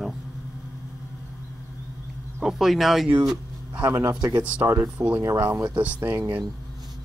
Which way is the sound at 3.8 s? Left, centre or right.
Right.